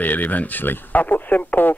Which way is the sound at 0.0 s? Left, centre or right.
Left.